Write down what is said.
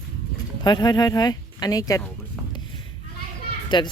ถอยถอยถอยถอยอันนี้จะ